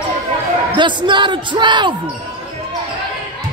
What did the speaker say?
That's not a travel.